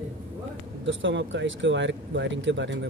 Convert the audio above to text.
दोस्तों हम आपका इसके वायरिंग के बारे में।